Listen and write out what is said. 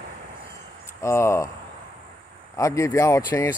I'll give y'all a chance.